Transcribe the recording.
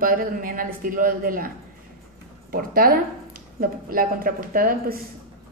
Padre también al estilo de la portada. La contraportada, pues.